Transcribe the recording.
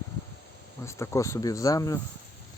Ось тако собі в землю.